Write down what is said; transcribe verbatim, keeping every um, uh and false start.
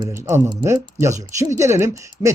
Anlamını yazıyoruz. Şimdi gelelim.